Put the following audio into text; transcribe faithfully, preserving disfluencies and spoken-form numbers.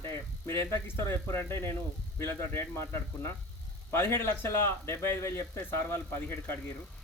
అంటే మీరు ఎంతకి ఇస్తారో చెప్పురంటే నేను వీళ్ళతో రేట్ మాట్లాడుకున్నా. పదిహేడు లక్షల డెబ్బై ఐదు వేలు చెప్తే సార్ వాళ్ళు పదిహేడుకి అడిగారు.